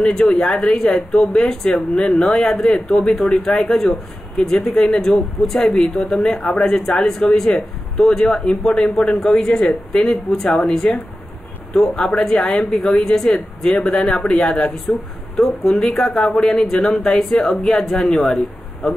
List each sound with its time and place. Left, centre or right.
0.0 s a woman's voice: centre